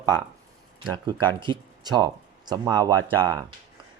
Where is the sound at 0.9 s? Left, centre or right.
Centre.